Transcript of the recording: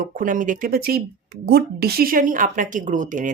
লক্ষণ আমি দেখতে পাচ্ছি। এই গুড ডিসিশনই আপনাকে গ্রোথ এনে।